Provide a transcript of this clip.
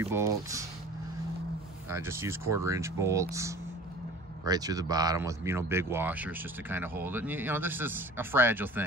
Bolts. I just use 1/4 inch bolts right through the bottom with, you know, big washers just to kind of hold it. And, you know, this is a fragile thing.